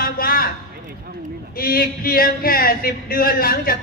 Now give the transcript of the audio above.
ว่า อีกเพียงแค่10 เดือนหลังจาก